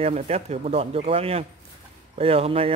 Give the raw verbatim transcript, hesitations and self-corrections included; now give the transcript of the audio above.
Em lại test thử một đoạn cho các bác nha. Bây giờ hôm nay.